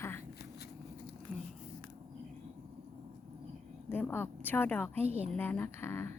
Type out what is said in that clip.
ค่ะ เริ่มออกช่อดอกให้เห็นแล้วนะคะ